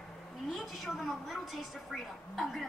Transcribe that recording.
We need to show them a little taste of freedom. I'm gonna